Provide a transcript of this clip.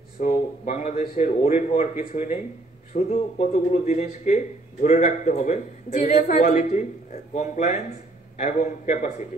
So বাংলাদেশের worried হওয়ার কিছুই নেই, শুধু কতগুলো জিনিসকে ধরে রাখতে হবে, কোয়ালিটি, কমপ্লায়েন্স এবং ক্যাপাসিটি।